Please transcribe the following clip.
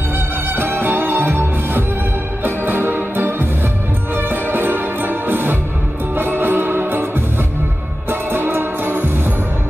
(no speech)